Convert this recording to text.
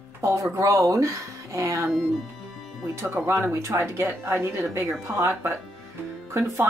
Overgrown, and we took a run and we tried to get, I needed a bigger pot, but couldn't find.